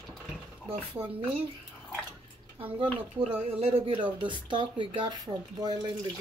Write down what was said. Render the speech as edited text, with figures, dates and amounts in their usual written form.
But for me, I'm going to put a little bit of the stock we got from boiling the